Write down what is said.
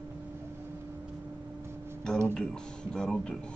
That'll do. That'll do.